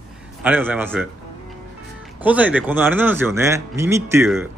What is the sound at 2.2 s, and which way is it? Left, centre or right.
Speech, centre.